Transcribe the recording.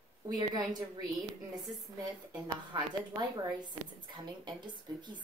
We are going to read Mrs. Smith in the Haunted Library since it's coming into spooky